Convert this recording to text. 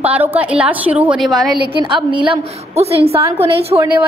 पारो का इलाज शुरू होने वाला है, लेकिन अब नीलम उस इंसान को नहीं छोड़ने वाली।